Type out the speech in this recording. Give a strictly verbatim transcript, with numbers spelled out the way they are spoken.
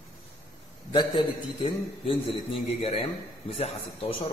ده التابلت T عشرة، بينزل اتنين جيجا RAM، مساحة ستاشر.